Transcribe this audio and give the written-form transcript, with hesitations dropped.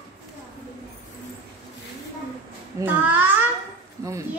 Ta.